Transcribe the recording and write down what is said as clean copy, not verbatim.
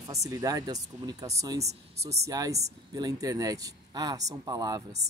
Facilidade das comunicações sociais pela internet. Ah, são palavras.